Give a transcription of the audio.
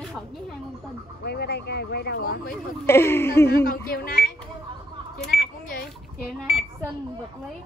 Thuật với hai môn tin. Quay qua đây coi, quay đâu ạ? Môn mỹ thuật. Còn chiều nay? Chiều nay học môn gì? Chiều nay học sinh, vật lý.